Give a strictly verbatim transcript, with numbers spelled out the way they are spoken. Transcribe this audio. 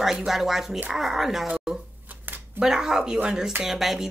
Right, you gotta watch me. I, I know. But I hope you understand, baby.